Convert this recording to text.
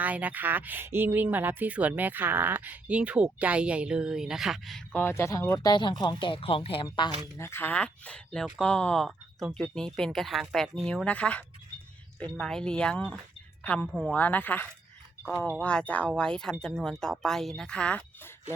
นะคะ ยิ่งวิ่งมารับที่สวนแม่ค้า ยิ่งถูกใจใหญ่เลยนะคะ ก็จะทั้งลดได้ทั้งของแจกของแถมไปนะคะ แล้วก็ตรงจุดนี้เป็นกระถาง 8 นิ้วนะคะ เป็นไม้เลี้ยงทำหัวนะคะ ก็ว่าจะเอาไว้ทำจำนวนต่อไปนะคะ